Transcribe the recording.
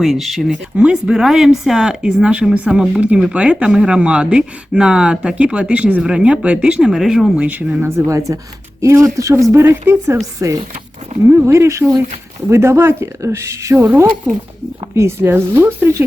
Менщини. Ми збираємося із нашими самобутніми поетами громади на такі поетичні зібрання «Поетична мережа Роменщини» називається. І от, щоб зберегти це все, ми вирішили видавати щороку після зустрічі.